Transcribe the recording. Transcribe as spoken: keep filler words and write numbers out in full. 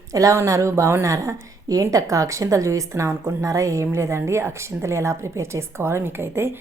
ఎలా ఉన్నారు? బాగున్నారా? ఏంటక్క అక్షింతలు చూపిస్తున్నాం అనుకుంటున్నారా? ఏం లేదండి, అక్షింతలు ఎలా ప్రిపేర్ చేసుకోవాలో మీకైతే.